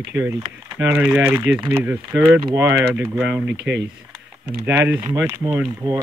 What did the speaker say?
Security. Not only that, it gives me the third wire to ground the case, and that is much more important.